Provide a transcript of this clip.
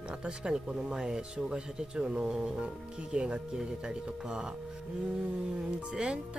確かにこの前、障害者手帳の期限が切れてたりとか、全体